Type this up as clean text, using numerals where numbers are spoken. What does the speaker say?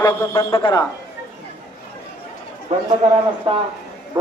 बंद करा, बंद करा रस्ता.